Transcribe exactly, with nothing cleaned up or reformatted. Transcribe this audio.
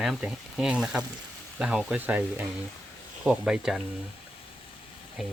น้ำจะแห้งนะครับ แล้วเราก็ใส่ไอ้ พวกใบจันทร์ ไอ้